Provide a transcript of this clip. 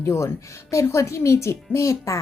โยน เป็นคนที่มีจิตเมตตา